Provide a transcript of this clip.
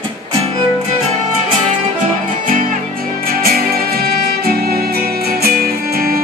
(no speech)